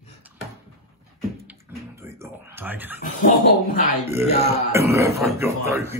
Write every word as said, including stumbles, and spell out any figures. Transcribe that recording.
Tiger. Oh my god.